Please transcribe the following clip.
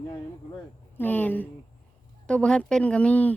ใหญ่มันก็เลย แม่น ตัวบ่ทันเป็นก็มี